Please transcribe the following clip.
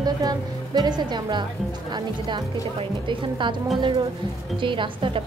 ঘ্রাণ বেরোছে যে আমরা আর নিজেদের আটকাতে পারিনি। তো এখানে তাজমহলের যেই রাস্তাটা।